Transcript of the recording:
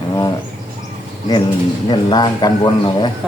เน้นเน้นล่างกันบนเอาไว้